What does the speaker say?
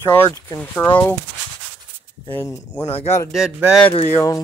Charge control. And when I got a dead battery on